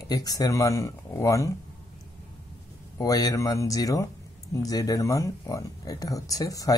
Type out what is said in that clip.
X এর মান 1, Y এর মান 0, জেড এর মান 1, এটা হচ্ছে।